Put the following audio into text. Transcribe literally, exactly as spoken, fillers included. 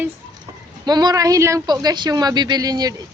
Mumurahin lang po guys yung mabibili niyo.